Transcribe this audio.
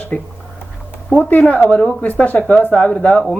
ಅಷ್ಟೇ. ಪುತಿನ ಅವರು ಕ್ರಿಸ್ತಶಕ ಸಾವಿರದ